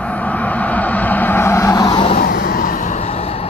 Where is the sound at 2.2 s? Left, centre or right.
Left.